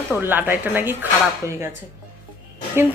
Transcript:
তো লাটাইটা নাকি খারাপ হয়ে গেছে। কিন্তু।